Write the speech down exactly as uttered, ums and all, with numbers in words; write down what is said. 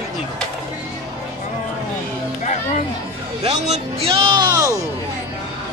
Legal. Uh, that one? That one, yo!